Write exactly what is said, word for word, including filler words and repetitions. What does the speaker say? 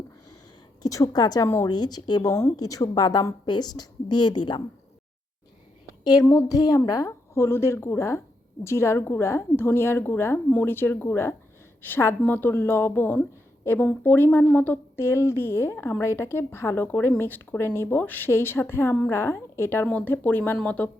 কিছু কাঁচা মরিচ এবং কিছু বাদাম পেস্ট দিয়ে দিলাম। এর মধ্যেই আমরা হলুদের গুঁড়া, জিরার গুঁড়া, ধনিয়ার গুঁড়া, মরিচের গুঁড়া, স্বাদ মতো লবণ এবং পরিমাণ মতো তেল দিয়ে আমরা এটাকে ভালো করে মিক্সড করে নিব। সেই সাথে আমরা এটার মধ্যে পরিমাণ মতো